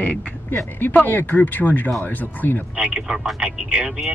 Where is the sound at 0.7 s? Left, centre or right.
Left.